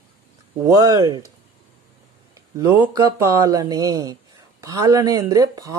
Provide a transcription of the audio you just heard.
World. ಲೋಕಪಾಲನೆ, ಪಾಲನೆ ಅಂದರೆ.